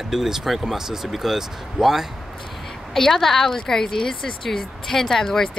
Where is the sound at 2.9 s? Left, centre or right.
Centre.